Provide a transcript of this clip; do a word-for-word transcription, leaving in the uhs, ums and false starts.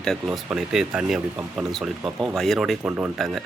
Close பண்ணிவிட்டு தண்ணி அப்படி பம்ப் பண்ணுன்னு சொல்லிட்டு பார்ப்போம். வயரோடய கொண்டு வந்துட்டாங்க.